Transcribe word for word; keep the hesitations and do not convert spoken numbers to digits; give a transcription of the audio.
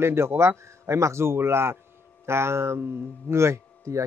Lên được các bác. Đấy, mặc dù là à, người thì.